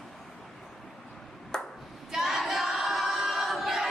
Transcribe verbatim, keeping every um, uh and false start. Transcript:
Jaga.